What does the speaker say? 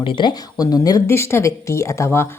ನೋಡಿದರೆ, ಒಂದು ನಿರ್ದಿಷ್ಟ ವ್ಯಕ್ತಿ ಅಥವಾ